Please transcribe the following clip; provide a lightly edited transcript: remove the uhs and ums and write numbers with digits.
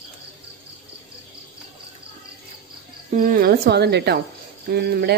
നല്ല സ്വാദുണ്ട് കേട്ടോ. നമ്മുടെ.